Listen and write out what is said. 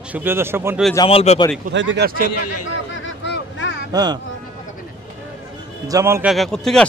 সুপ্রিয় দর্শক মণ্ডলী, জামাল ব্যাপারী কোথায় থেকে আসছেন? হ্যাঁ, জামাল কাকা কোথেকে?